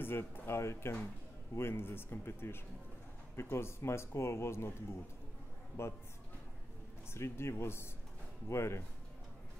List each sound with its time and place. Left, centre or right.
0.0 s speech: left
5.8 s speech: left
7.1 s speech: left